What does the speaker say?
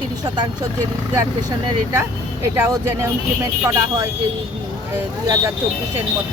30% যে রিজার্ভেশনের এটাও যেন ইমপ্লিমেন্ট করা হয় এই 2024-এর মধ্যে।